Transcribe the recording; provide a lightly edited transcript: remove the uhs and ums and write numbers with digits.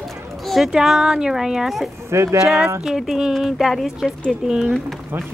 Sit down, Uriah. Sit down. Just kidding. Daddy's just kidding.